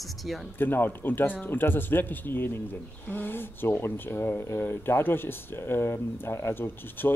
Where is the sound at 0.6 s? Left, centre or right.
Left.